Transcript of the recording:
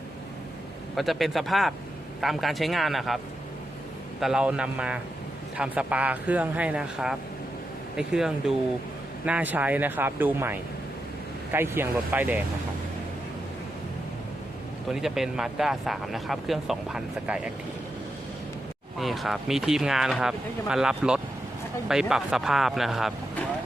ก็จะเป็นสภาพตามการใช้งานนะครับ แต่เรานำมาทำสปาเครื่องให้นะครับ ให้เครื่องดูน่าใช้นะครับ ดูใหม่ ใกล้เคียงรถป้ายแดงนะครับ ตัวนี้จะเป็น Mazda 3 นะครับ เครื่อง 2,000 Skyactiv นี่ครับ มีทีมงานครับ มารับรถไปปรับสภาพนะครับ